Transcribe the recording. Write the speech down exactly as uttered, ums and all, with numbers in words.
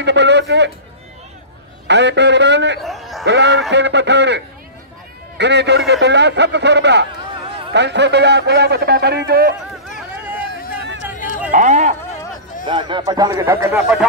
Bloch ऐं पहलवान गुलाम हुसैन पठाण, इन जोड़ी के बिल ست سؤ रुपया, پنج سؤ बिल गुलाम मुस्तफा मरी जो। हाँ, न न पठाण खे ढक न पठाण।